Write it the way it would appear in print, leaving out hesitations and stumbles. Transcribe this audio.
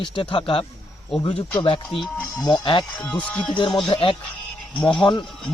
লিস্টে থাকা অভিযুক্ত ব্যক্তি এক দুষ্কৃতীদের মধ্যে এক মোহন।